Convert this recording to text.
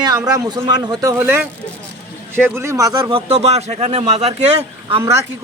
আমরা মুসলমান হতে হলে সেগুলি মাজার ভক্ত বা সেখানে মাজারকে আমরা কি।